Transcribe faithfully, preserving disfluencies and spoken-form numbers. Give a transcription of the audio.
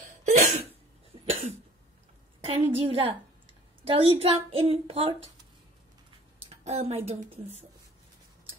Can you do the doggy drop in part? Um, I don't think so.